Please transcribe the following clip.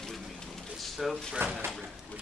With meaning. It's so threatened with.